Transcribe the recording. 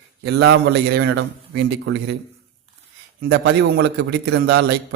எல்லாம் வல்ல இறைவனிடம் வேண்டிக் கொள்கிறேன். இந்த பதிவு உங்களுக்கு பிடித்திருந்தால் லைக்.